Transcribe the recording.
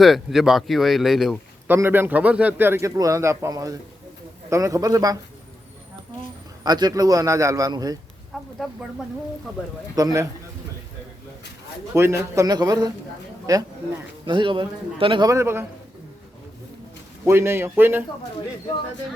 છે જે બાકી હોય એ લઈ લેવું. તમને બેન ખબર છે અત્યારે કેટલું અનાજ આપવામાં આવે છે? તમને ખબર છે બા, આ કેટલું અનાજ આલવાનું છે? આ બધા મને શું ખબર હોય? તમને કોઈને તમને ખબર છે? હે, નથી ખબર? તને ખબર છે બકા? કોઈ નહીં? કોઈને?